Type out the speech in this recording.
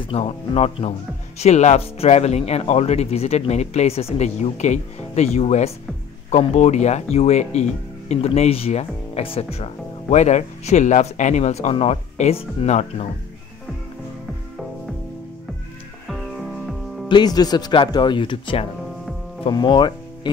Not known. She loves traveling and already visited many places in the UK, the US, Cambodia, UAE, Indonesia, etc. Whether she loves animals or not is not known. Please do subscribe to our YouTube channel for more.